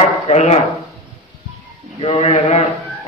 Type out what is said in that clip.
Rai nga ai. Yawng e na.